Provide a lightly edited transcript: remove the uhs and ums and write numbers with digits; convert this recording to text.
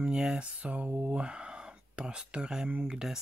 Mě jsou prostorem, kde